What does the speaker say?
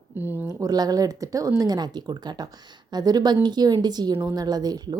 ഉരുളകളെടുത്തിട്ട് ഒന്നിങ്ങനെ ആക്കി കൊടുക്കുക കേട്ടോ. അതൊരു ഭംഗിക്ക് വേണ്ടി ചെയ്യണമെന്നുള്ളതേ ഉള്ളൂ.